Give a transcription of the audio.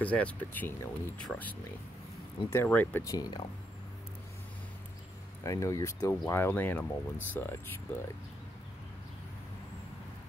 Because that's Pacino, and he trusts me. Ain't that right, Pacino? I know you're still wild animal and such, but.